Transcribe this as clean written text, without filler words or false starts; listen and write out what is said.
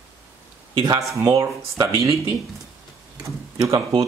It has more stability. You can put